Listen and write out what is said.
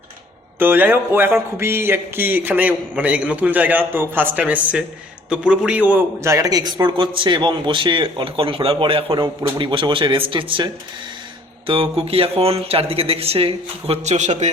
তো যাই হোক, ও এখন খুবই এক কি এখানে মানে নতুন জায়গা, তো ফার্স্ট টাইম এসছে, তো পুরোপুরি ও জায়গাটাকে এক্সপ্লোর করছে এবং বসে অনেকক্ষণ ঘোরার পরে এখন ও পুরোপুরি বসে বসে রেস্ট নিচ্ছে। তো কুকি এখন চারদিকে দেখছে কি হচ্ছে ওর সাথে।